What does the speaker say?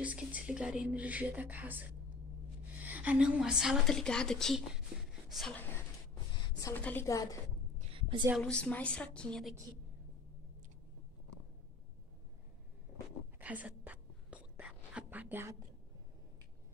Que desligaram a energia da casa. Ah, não, a sala tá ligada aqui. A sala tá ligada. Mas é a luz mais fraquinha daqui. A casa tá toda apagada.